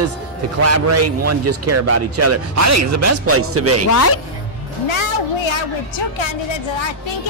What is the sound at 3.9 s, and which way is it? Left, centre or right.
Speech, left.